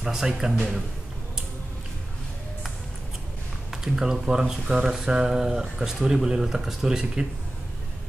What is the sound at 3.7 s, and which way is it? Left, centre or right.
Speech, centre.